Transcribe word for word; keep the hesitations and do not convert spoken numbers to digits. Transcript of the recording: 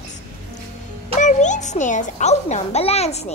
Marine snails outnumber land snails.